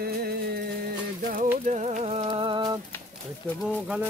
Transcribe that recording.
داودا.